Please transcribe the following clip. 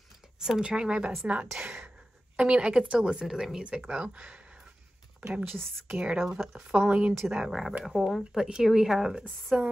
So I'm trying my best not to. I mean, I could still listen to their music though, but I'm just scared of falling into that rabbit hole. But here we have some.